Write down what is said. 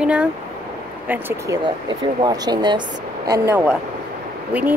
Una and Tequila, if you're watching this, and Noah, we need